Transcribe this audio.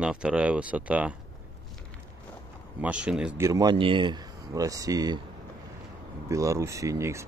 Вторая высота. Машины из Германии, в России, в Белоруссии не.